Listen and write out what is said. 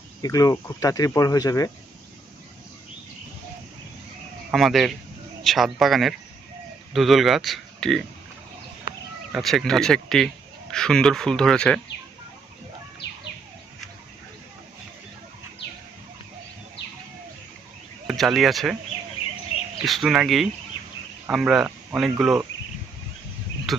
এগুলো খুব তাড়াতাড়ি বড় হয়ে যাবে। আমাদের ছাদ বাগানের ধুদল গাছটি গাছে একটি সুন্দর ফুল ধরেছে। জালি আছে। কিছুদিন আগেই আমরা অনেকগুলো।